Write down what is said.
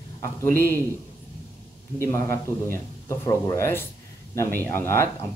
Actually, hindi makakatulong yan to progress na may angat ang